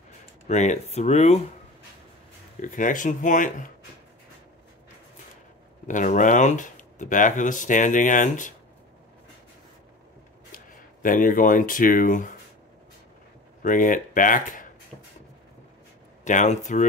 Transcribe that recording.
Bring it through your connection point, then around the back of the standing end. Then you're going to bring it back down through.